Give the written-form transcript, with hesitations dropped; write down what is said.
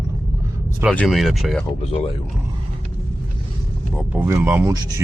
Sprawdzimy, ile przejechał bez oleju. Bo powiem wam uczciwie,